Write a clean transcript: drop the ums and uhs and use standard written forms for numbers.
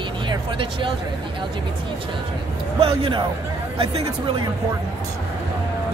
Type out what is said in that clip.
Here for the children, the LGBT children? Well, you know, I think it's really important.